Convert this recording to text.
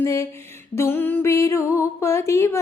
ದುಂಬಿ ರೂಪದಿ.